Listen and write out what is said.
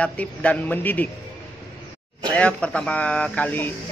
Dan mendidik. Saya pertama kali.